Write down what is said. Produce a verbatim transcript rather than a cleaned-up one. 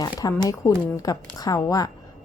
ทำให้คุณกับเขาอะ